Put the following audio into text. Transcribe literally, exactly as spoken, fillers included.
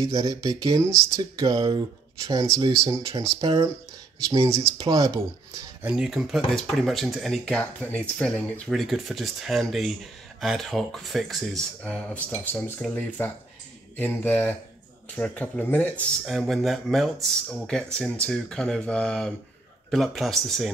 That it begins to go translucent, transparent, which means it's pliable, and you can put this pretty much into any gap that needs filling. It's really good for just handy ad hoc fixes uh, of stuff. So I'm just gonna leave that in there for a couple of minutes, and when that melts or gets into kind of um, a bit like plasticine.